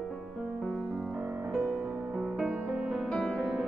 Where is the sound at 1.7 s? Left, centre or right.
Centre.